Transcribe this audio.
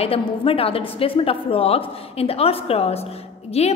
The movement or the displacement of rocks in the earth crust. ये।